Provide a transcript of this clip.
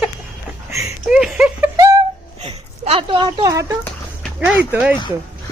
হাঁটো হাঁটো হাঁটো, এই তো এই তো।